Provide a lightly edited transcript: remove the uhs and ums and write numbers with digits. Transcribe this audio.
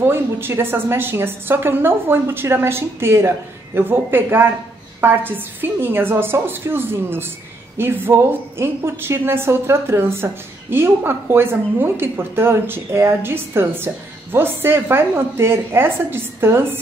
Vou embutir essas mechinhas, só que eu não vou embutir a mecha inteira. Eu vou pegar partes fininhas, ó, só os fiozinhos, e vou embutir nessa outra trança. E uma coisa muito importante é a distância. Você vai manter essa distância.